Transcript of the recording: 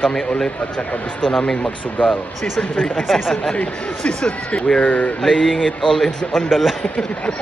Kami ulit at saka gusto naming magsugal. Season 3, season 3, season 3. We're laying it all on the line.